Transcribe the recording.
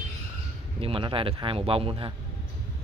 Nhưng mà nó ra được hai màu bông luôn ha.